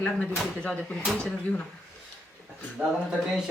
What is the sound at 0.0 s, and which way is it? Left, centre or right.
Speech, centre.